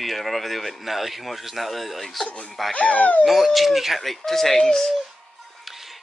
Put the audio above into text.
Another video that Natalie can watch because Natalie likes looking back at all. No, Jaden, you can't. Right, 2 seconds.